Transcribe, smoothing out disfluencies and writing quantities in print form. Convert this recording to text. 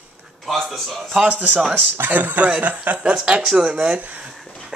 Pasta sauce. Pasta sauce and bread. That's excellent, man.